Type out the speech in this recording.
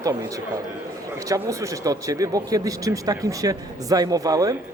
To mnie ciekawi. I chciałbym usłyszeć to od Ciebie, bo kiedyś czymś takim się zajmowałem.